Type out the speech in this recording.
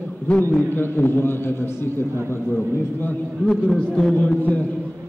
Велика увага на всіх етапах виробництва використовується.